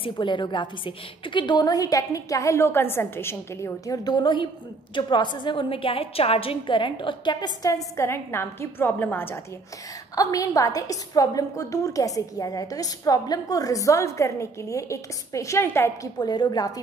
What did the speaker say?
Polarography से, क्योंकि दोनों ही टेक्निक क्या है, लो कंसंट्रेशन के लिए होती है और दोनों ही जो प्रोसेस है उनमें क्या है, चार्जिंग करंट और कैपेसिटेंस करंट नाम की प्रॉब्लम आ जाती है। अब मेन बात है इस प्रॉब्लम को दूर कैसे किया जाए। तो इस प्रॉब्लम को रिजॉल्व करने के लिए एक स्पेशल टाइप की पोलरोग्राफी